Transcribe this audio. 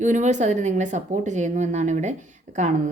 Universe അതിന് നിങ്ങളെ support ചെയ്യുന്നു എന്നാണ് ഇവിടെ കാണുന്നത്.